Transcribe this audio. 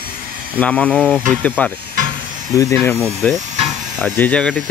নামানো হইতে পারে 2 দিনের মধ্যে। আর যে জায়গাটিতে